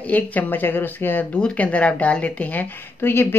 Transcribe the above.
एक चम्मच अगर उसके दूध के अंदर आप डाल लेते हैं तो ये।